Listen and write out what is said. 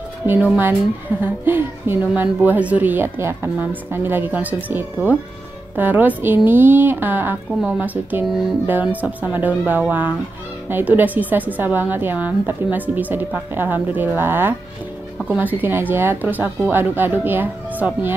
Minuman minuman buah zuriat ya kan Mams, kami lagi konsumsi itu. Terus ini aku mau masukin daun sop sama daun bawang. Nah itu udah sisa-sisa banget ya Mam, tapi masih bisa dipakai alhamdulillah. Aku masukin aja, terus aku aduk-aduk ya sopnya.